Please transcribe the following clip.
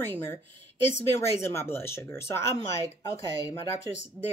Creamer, it's been raising my blood sugar. So I'm like, okay, my doctor's,